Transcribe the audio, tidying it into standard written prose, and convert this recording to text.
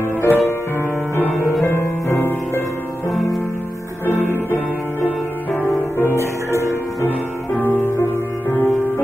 (no speech)